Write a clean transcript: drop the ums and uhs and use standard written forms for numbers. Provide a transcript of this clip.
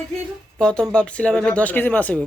প্রথম ভাবছিলাম আমি 10 কেজি মাছ হইব।